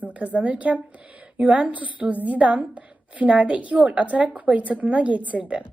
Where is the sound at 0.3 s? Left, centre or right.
Right.